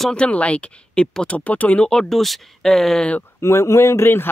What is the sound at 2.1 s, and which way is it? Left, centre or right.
Speech, centre.